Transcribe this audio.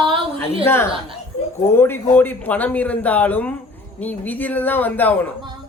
உருவி அதுதான். வச்சிருக்காங்க. கோடி கோடி பணம் இருந்தாலும் நீ வீதியில தான் வந்தாகணும்.